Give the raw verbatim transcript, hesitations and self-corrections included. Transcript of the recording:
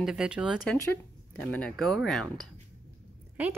Individual attention. I'm gonna go around. Hey.